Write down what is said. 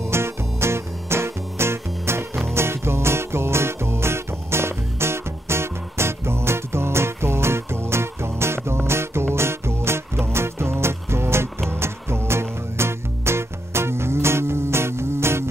(no speech)